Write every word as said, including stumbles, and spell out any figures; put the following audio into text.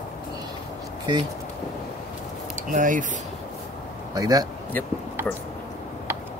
Okay. Knife. Like that? Yep. Perfect.